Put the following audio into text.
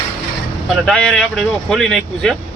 અને ટાયરે આપણે જો ખોલી નાખ્યું છે.